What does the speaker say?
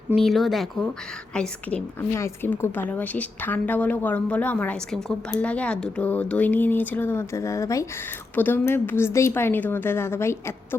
নিল দেখো আইসক্রিম। আমি আইসক্রিম খুব ভালোবাসি, ঠান্ডা বলো গরম বলো আমার আইসক্রিম খুব ভালো লাগে। আর দুটো দই নিয়ে নিয়েছিলো তোমাদের দাদাভাই। প্রথমে বুঝতেই পারিনি তোমাদের দাদাভাই এত।